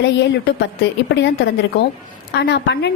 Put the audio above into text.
7 to 10 இப்படி தான் திறந்திருக்கும். ஆனால் 12